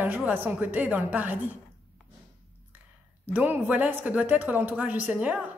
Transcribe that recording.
Un jour à son côté dans le paradis. Donc voilà ce que doit être l'entourage du Seigneur.